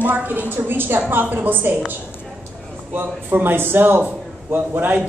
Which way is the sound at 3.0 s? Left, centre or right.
Right.